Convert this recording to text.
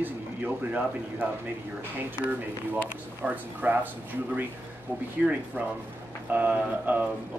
And you open it up and you have, maybe you're a painter, maybe you offer some arts and crafts and jewelry. We'll be hearing from a